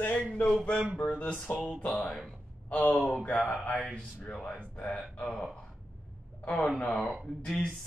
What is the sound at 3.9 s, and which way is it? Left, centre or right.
Speech, left.